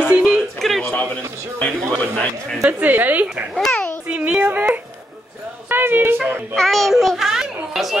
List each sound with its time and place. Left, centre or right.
0.1 s a sound: centre
0.6 s a sound: centre
1.6 s speech: centre
2.8 s speech: right
3.5 s a child's voice: centre
4.1 s child singing: centre
5.7 s a woman's voice: right
6.5 s a child's voice: centre